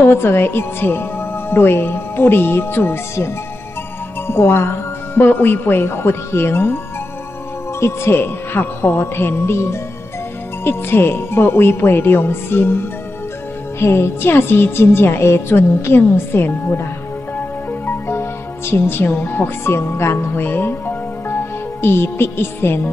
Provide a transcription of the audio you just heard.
所做的一切，内不离自性，外无违背佛行，一切合乎天理，一切无违背良心，彼正是真正的尊敬善佛啊！亲像福成颜回，伊得一善。